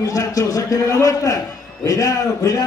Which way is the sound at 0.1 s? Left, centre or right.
Left.